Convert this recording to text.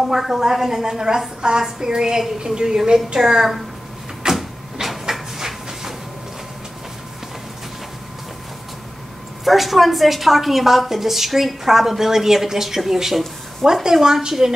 Homework 11, and then the rest of the class period, you can do your midterm. First ones, they're talking about the discrete probability of a distribution. What they want you to